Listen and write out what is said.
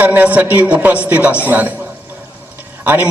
करण्यासाठी उपस्थित असणार आहे. आणि.